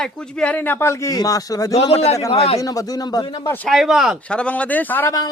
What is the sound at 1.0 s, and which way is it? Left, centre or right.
Speech, left.